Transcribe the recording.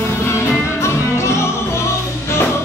I go on and on.